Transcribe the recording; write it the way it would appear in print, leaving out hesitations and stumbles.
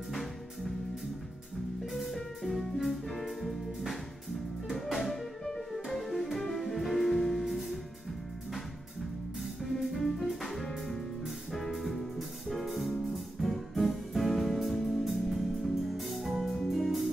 (no speech)